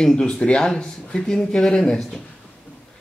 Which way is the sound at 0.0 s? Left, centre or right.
Centre.